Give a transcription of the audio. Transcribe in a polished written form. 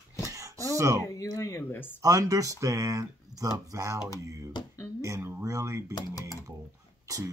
So, yeah, you and your list. Understand the value in really being able to.